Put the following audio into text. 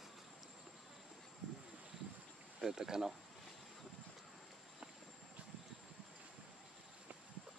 ទៅខាងនោះ។